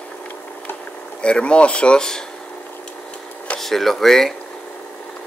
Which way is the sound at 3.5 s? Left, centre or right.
Centre.